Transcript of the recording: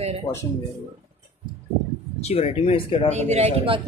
Washing where अच्छी variety में इसके नहीं, वैरायटी बाकी।